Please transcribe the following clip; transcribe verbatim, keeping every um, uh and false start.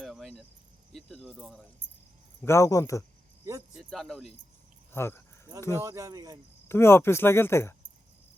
महिन्यात इथंच वर डोंगरावर. गाव कोणतं? हे चांदवली. हा का? तुम्ही ऑफिसला गेलते का?